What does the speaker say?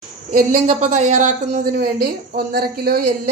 എല്ലും കപ്പ തയ്യാറാക്കുന്നതിന് വേണ്ടി 1.5 കിലോ എല്ല്.